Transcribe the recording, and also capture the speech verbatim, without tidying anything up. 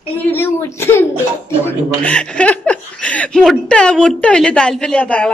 മുട്ട മുട്ട വലിയ താല്പര്യമില്ലാത്ത ആളാ.